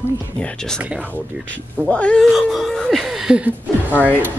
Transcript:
Yeah, just like I hold your cheek. What? All right,